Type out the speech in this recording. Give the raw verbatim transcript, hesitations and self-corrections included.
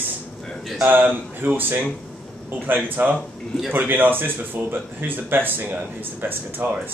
Yeah. Yes. Um, who all sing, all play guitar. Mm-hmm. Yep. Probably been asked this before, but who's the best singer and who's the best guitarist?